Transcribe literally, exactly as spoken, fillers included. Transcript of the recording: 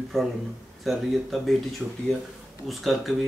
Problem चल रही है, तब बेटी छोटी है, उस करके भी।